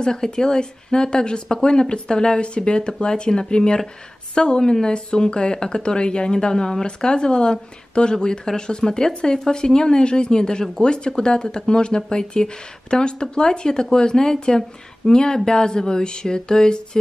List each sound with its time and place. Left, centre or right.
0.0 s a woman's voice: centre